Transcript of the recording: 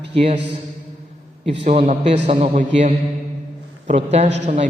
п'єс і всього написаного є про те, що